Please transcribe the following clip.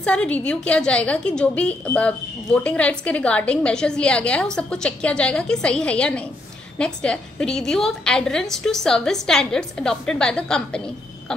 सारे रिव्यू किया जाएगा कि जो भी वोटिंग राइट्स के रिगार्डिंग मेजर्स लिया गया है वो सबको चेक किया जाएगा कि सही है या नहीं। नेक्स्ट है review of adherence to service standards adopted by the company.